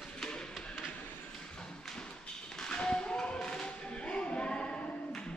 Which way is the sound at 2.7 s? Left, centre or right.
Left.